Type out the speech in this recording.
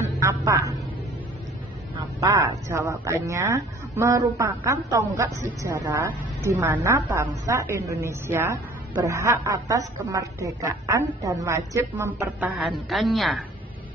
Apa? Apa? Jawabannya merupakan tonggak sejarah di mana bangsa Indonesia berhak atas kemerdekaan dan wajib mempertahankannya.